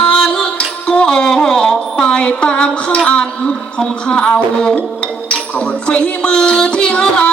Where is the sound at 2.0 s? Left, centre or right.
Left.